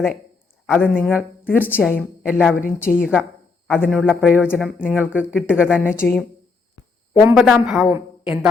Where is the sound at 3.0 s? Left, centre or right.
Centre.